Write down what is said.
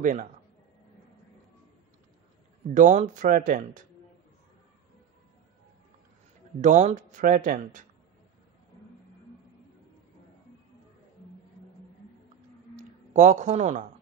না। Don't pretend. Don't pretend. কখনো না।